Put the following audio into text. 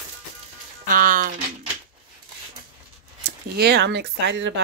Yeah, I'm excited about